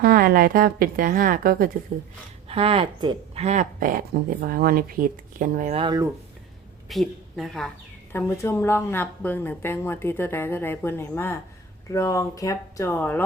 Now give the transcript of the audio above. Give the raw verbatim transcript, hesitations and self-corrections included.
ห้าอะไรถ้าเป็นจะห้าก็คือจะคือห้าเจ็ดห้าแปดนั่นสิคะงวดนี้ผิดเขียนไว้ว่าหลุด ผิดนะคะท่านผู้ชมลองนับเบิ่งหนึ่งแป้งงวดที่เท่าใดเท่าใดเพิ่นไหนมาลองแคปจอ